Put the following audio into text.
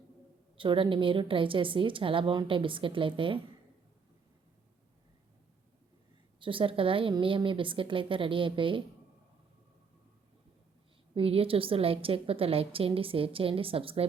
చూడండి, మీరు ట్రై చేసి చాలా బాగుంటాయి బిస్కెట్లు అయితే. చూసారు కదా, ఎమ్మి ఎమ్మి బిస్కెట్లు అయితే రెడీ అయిపోయి. వీడియో చూస్తూ లైక్ చేయకపోతే లైక్ చేయండి, షేర్ చేయండి, సబ్స్క్రైబ్.